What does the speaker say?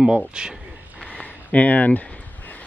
Mulch. And